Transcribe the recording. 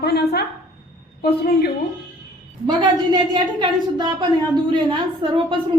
आपण असा पसरून घेऊ. बघा, जिन्यात या ठिकाणी सुद्धा आपण ह्या दूर आहे ना सर्व पसरून.